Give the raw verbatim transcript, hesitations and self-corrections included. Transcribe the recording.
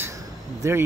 There you